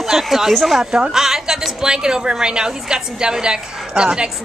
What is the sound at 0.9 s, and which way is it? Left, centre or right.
A woman's voice, centre.